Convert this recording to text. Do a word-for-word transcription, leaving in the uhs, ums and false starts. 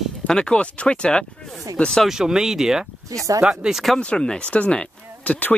And of course, Twitter, the social media, that this comes from this, doesn't it? To tweet.